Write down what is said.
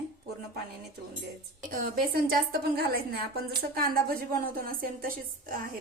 पूर्ण पाणी नितळून द्यायचं. बेसन जास्त पण घालायचं नाही. आपण जसं कांदा भजी बनवतो ना, सेम तशीच आहे.